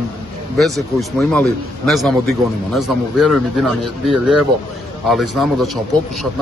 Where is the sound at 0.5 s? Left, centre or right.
Centre.